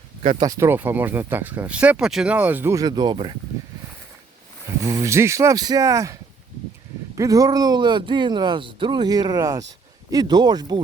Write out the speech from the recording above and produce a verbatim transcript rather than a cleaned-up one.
Катастрофа, можна так сказати. Все починалось дуже добре. Зійшла вся, підгорнули один раз, другий раз. І дощ був.